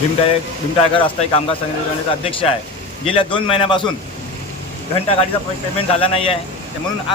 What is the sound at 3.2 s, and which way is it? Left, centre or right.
Speech, centre.